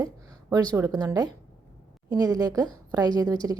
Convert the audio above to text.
ഒഴിച്ചു കൊടുക്കുന്നുണ്ട്. ഇനി ഇതിലേക്ക് ഫ്രൈ ചെയ്ത് വെച്ചിരിക്കുന്ന